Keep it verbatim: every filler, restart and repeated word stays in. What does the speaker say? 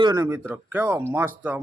ને મિત્રો, કેવો મસ્ત.